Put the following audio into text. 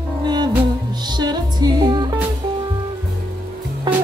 Never shed a tear.